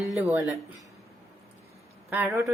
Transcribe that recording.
പോലെ താഴോട്ട്.